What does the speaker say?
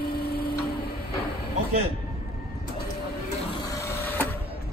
오케이.